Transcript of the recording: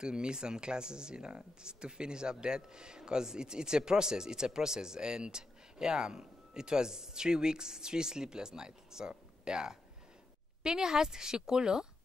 To miss some classes, you know, just to finish up that, because it's a process. It's a process, and yeah, it was 3 weeks, 3 sleepless nights. So yeah. Pinehas Shikulo.